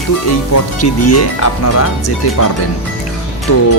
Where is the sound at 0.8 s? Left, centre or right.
Left.